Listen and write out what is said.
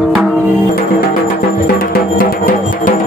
(no speech)